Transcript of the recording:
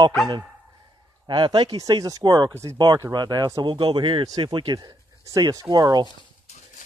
And I think he sees a squirrel because he's barking right now. So we'll go over here and see if we can see a squirrel.